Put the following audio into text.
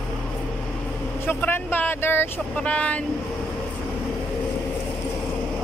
Shukran, brother. Shukran.